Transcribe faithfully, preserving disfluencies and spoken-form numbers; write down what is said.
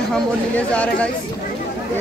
हम और नीलेश जा रहे हैं गाइस।